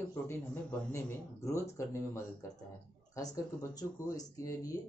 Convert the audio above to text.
Protein हमें बढ़ने में, ग्रोथ करने में मदद करता है। खास करके बच्चों को इसके लिए।